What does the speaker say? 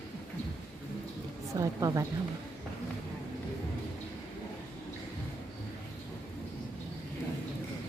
ซอยประวัติเฮา